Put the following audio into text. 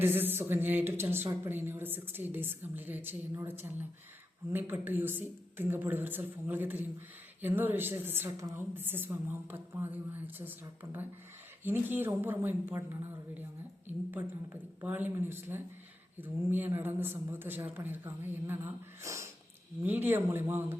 This is Sukanya. YouTube channel start பண்ணி என்னோட 60 days complete ஆயிடுச்சு. என்னோட சேனலை உன்னை பற்றி யோசி, think about your self. உங்களுக்கே தெரியும், எந்த ஒரு விஷயத்தை ஸ்டார்ட் பண்ணாலும் this is my mom Padmadevi நினச்சி ஸ்டார்ட் பண்ணுறேன். இன்றைக்கி ரொம்ப ரொம்ப இம்பார்ட்டண்டான ஒரு வீடியோங்க. இம்பார்ட்டண்டான பற்றி பார்லிமெண்ட் நியூஸில் இது உண்மையாக நடந்த சம்பவத்தை ஷேர் பண்ணியிருக்காங்க. என்னென்னா, மீடியா மூலயமா வந்து.